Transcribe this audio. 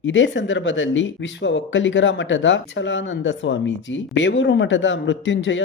ಇದೇ ಸಂದರ್ಭದಲ್ಲಿ ವಿಶ್ವ ಒಕ್ಕಲಿಗರ ಮಠದ ನಿಶ್ಚಲಾನಂದ ಸ್ವಾಮೀಜಿ, ಬೇವೂರು ಮಠದ ಮೃತ್ಯುಂಜಯ.